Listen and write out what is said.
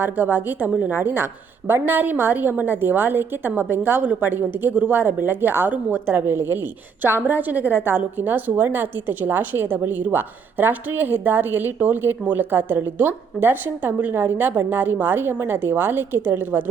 ಮಾರ್ಗವಾಗಿ ತಮಿಳುನಾಡಿನ ಬಣ್ಣಾರಿ ಮಾರಿಯಮ್ಮನ ದೇವಾಲಯಕ್ಕೆ ತಮ್ಮ ಬೆಂಗಾವಲು ಪಡೆಯೊಂದಿಗೆ ಗುರುವಾರ ಬೆಳಗ್ಗೆ 6:30ರ ವೇಳೆಯಲ್ಲಿ ಚಾಮರಾಜನಗರ ತಾಲೂಕಿನ ಸುವರ್ಣಾತೀತ ಜಲಾಶಯದ ಬಳಿ ಇರುವ ರಾಷ್ಟ್ರೀಯ ಹೆದ್ದಾರಿಯಲ್ಲಿ ಟೋಲ್ಗೇಟ್ ಮೂಲಕ ತೆರಳಿದ್ದು, ದರ್ಶನ್ ತಮಿಳುನಾಡಿನ ಬಣ್ಣಾರಿ ಮಾರಿಯಮ್ಮನ ದೇವಾಲಯಕ್ಕೆ ತೆರಳಿರುವ.